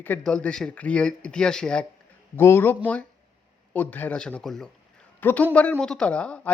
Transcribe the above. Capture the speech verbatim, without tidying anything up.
Cricket দল দেশের ক্রীড়া ইতিহাসে এক গৌরবময় অধ্যায় রচনা করল। প্রথমবারের মতো তারা।